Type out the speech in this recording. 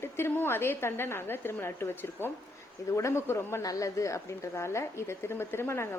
திரும்பவும் அதே தண்டை நாங்கள் திரும்ப நட்டு வச்சுருக்கோம். இது உடம்புக்கு ரொம்ப நல்லது அப்படின்றதால இதை திரும்ப திரும்ப நாங்கள்.